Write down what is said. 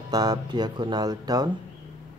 Tap diagonal down.